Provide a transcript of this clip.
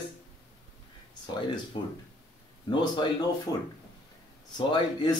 Soil is food. No soil, no food. Soil is